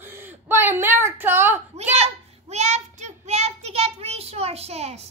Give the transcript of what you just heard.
By America. We have to get resources.